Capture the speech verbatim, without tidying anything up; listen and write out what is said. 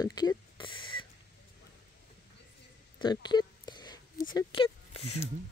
So cute. So cute. So cute.